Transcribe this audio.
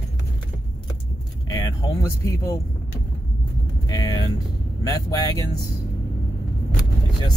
And homeless people and meth wagons. It's just